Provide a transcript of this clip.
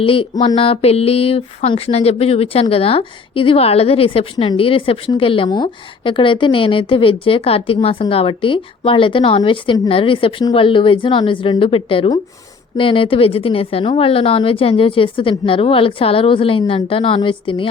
మళ్ళీ మొన్న పెళ్ళి ఫంక్షన్ అని చెప్పి చూపించాను కదా, ఇది వాళ్ళదే రిసెప్షన్ అండి. రిసెప్షన్కి వెళ్ళాము. ఎక్కడైతే నేనైతే వెజ్జే, కార్తీక మాసం కాబట్టి వాళ్ళైతే నాన్ వెజ్ తింటున్నారు. రిసెప్షన్కి వాళ్ళు veg non veg రెండు పెట్టారు. నేనైతే వెజ్ తినేసాను, వాళ్ళు non veg enjoy చేస్తూ తింటున్నారు. వాళ్ళకి చాలా రోజులైందంట నాన్ వెజ్ తిని.